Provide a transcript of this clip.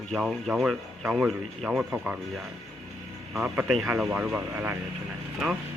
ရောင်းဝယ်လို့ရောင်းဝယ်ဖောက်ကားလို့ရတယ်ဟာပသိမ်ဟာလဝါတို့ပါအဲ့လားတွေဖြစ်နိုင်တယ်နော်။